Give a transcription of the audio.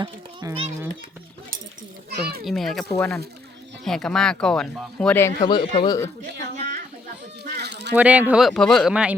โอ้ อีแม่กับผัวนั่น แห่ก็มาก่อน หัวแดงพะเวอะพะเวอะ หัวแดงพะเวอะพะเวอะมาอี